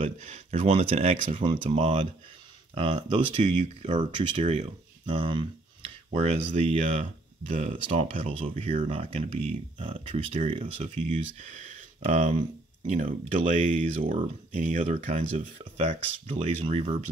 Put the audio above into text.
But there's one that's an X, there's one that's a mod. Those two are true stereo. Whereas the stomp pedals over here are not going to be true stereo. So if you use delays or any other kinds of effects, delays and reverbs.